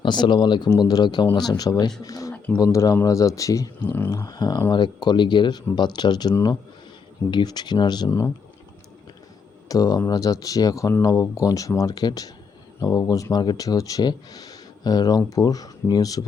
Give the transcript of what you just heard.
আসসালামু আলাইকুম বন্ধুরা, কেমন আছেন সবাই? বন্ধুরা, আমরা যাচ্ছি আমার এক কলিগের বাচ্চার জন্য গিফট কেনার জন্য। তো আমরা যাচ্ছি এখন নবাবগঞ্জ মার্কেট। নবাবগঞ্জ মার্কেটটি হচ্ছে রংপুর নিউ সুপার।